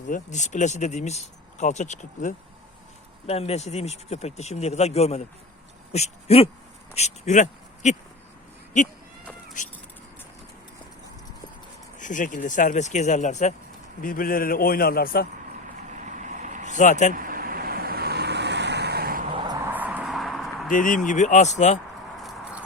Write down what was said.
Displasi dediğimiz kalça çıkıklığı. Ben beslediğim hiçbir köpekte şimdiye kadar görmedim. Şşt, yürü. Şşt, yürü lan. Git. Git. Şşt. Şu şekilde serbest gezerlerse, birbirleriyle oynarlarsa zaten dediğim gibi asla.